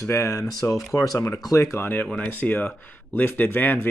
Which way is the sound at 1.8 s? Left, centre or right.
Left.